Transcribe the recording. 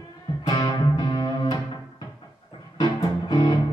(no speech)